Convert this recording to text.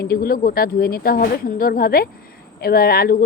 ভেন্ডিগুলো গোটা ধুয়ে নিতে হবে সুন্দরভাবে। এবার আলুগুলো।